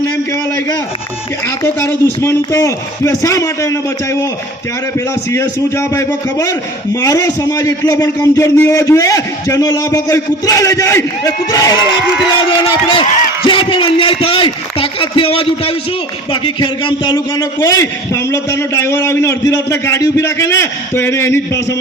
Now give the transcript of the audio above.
એમ કહેવા લાગ્યા કે આ તો તારો દુશ્મન હતો, તું એ શા માટે એને બચાવ્યો? ત્યારે પેલા સિંહે શું જવાબ આપ્યો ખબર? મારો સમાજ એટલો પણ કમજોર નહીં હોવો જોઈએ જેનો લાભ કોઈ કૂતરા લઈ જાય. એ કૂતરાઓનો લાભ નથી લેવા દેવાનો. આપણે જ્યાં પણ અન્યાય થાય, તાકાતથી અવાજ ઉઠાવીશું. બાકી ખેરગામ તાલુકાનો કોઈ મામલતદારનો ડ્રાઈવર આવીને અડધી રાતના ગાડી ઊભી રાખે ને, તો એને એની જ ભાષામાં.